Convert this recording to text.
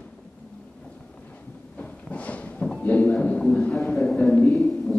يجب أن يكون حتى التنبيه.